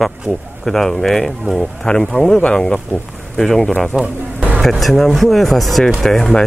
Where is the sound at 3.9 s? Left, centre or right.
Centre.